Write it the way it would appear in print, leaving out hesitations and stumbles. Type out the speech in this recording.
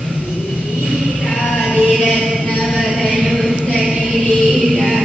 कीटादिरत्नवरयुक्तकिरीट।